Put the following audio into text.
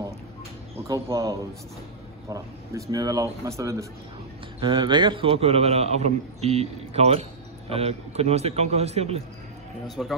Og Kópa og þú veist, bara líst mjög vel á næsta vetur, sko. Veigar, þú ákveður að vera áfram í KR. Hvernig fannst þér ganga á þessu tímabili? Mér fannst bara.